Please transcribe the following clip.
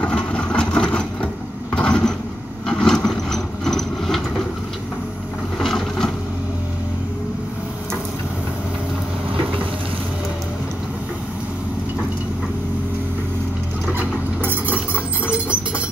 (no speech)